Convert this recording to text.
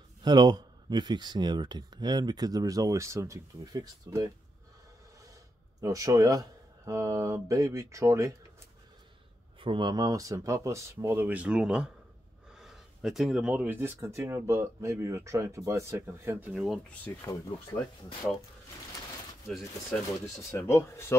Hello, me fixing everything, and because there is always something to be fixed today, I'll show you a baby trolley from my mamas and papas. Model is Loona. I think the model is discontinued, but maybe you're trying to buy it second hand and you want to see how it looks like and how does it assemble, disassemble. So